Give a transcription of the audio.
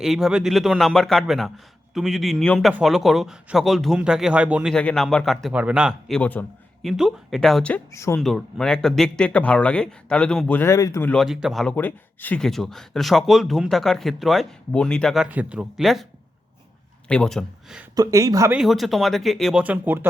এইভাবে দিলে তোমার নাম্বার কাটবে না। তুমি যদি নিয়মটা ফলো করো, সকল ধূম থাকে হয় বন্নি থাকে, নাম্বার কাটতে পারবে না এ বচন। কিন্তু এটা হচ্ছে সুন্দর, মানে একটা দেখতে একটা ভালো লাগে, তাহলে তুমি বোঝা যাবে যে তুমি লজিকটা ভালো করে শিখেছো। তাহলে সকল ধূম থাকার ক্ষেত্র হয় বন্নি থাকার ক্ষেত্র, ক্লিয়ার? এ বচন। তো এইভাবেই হচ্ছে তোমাদেরকে এ বচন করতে।